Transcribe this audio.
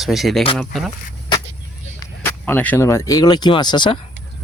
পাইছি, দেখেন আপনারা, অনেক সুন্দর মাছ। এগুলো কি মাছ চাচা?